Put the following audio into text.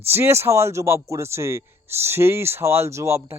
যে সওয়াল জবাব করেছে সেই সওয়াল জবাবটা।